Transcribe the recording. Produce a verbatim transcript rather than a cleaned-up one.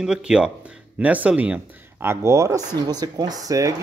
Aqui, ó, nessa linha. Agora sim você consegue.